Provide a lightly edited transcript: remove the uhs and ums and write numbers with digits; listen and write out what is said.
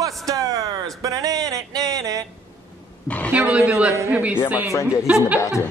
Busters! Can't believe you let Poobie sing. Yeah, my friend did. He's in the bathroom.